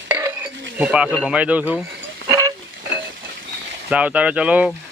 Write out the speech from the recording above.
હું પાછો ભમાઈ દઉં છું. લાવ તારો, ચલો.